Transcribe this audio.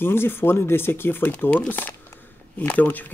15 foram, desse aqui foi todos. Então eu tive que